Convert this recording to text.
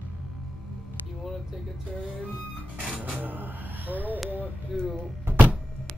You want to take a turn? I don't want to.